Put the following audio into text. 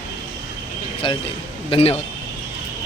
चालेल, ठीक आहे, धन्यवाद.